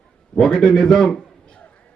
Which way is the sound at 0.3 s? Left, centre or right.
Centre.